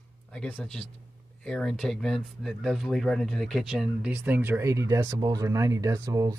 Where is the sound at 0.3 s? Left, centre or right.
Centre.